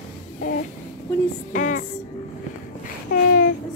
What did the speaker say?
What is this?